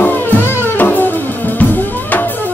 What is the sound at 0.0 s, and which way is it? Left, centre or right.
Music, left.